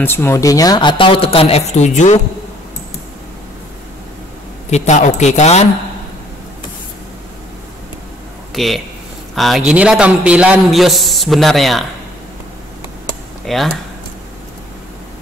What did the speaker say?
Modenya atau tekan F7. Kita oke kan. Oke. Nah, ginilah tampilan BIOS sebenarnya ya.